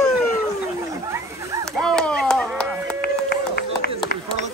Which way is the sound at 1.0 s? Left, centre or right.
Centre.